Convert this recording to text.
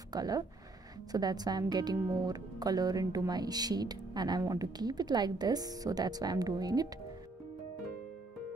Color. So that's why I'm getting more color into my sheet, and I want to keep it like this, so that's why I'm doing it.